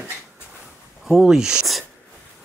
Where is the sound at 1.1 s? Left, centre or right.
Centre.